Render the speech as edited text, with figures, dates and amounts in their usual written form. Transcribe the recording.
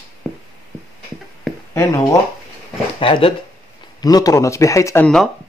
N هو عدد النيوترونات، بحيث أن.